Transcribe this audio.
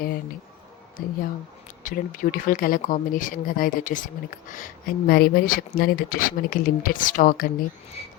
Yeah, చూడండి, beautiful colour combination కదా ఇది వచ్చేసి మనకి. అండ్ మరీ మరీ చెప్తున్నాను, ఇది వచ్చేసి మనకి లిమిటెడ్ స్టాక్ అండి.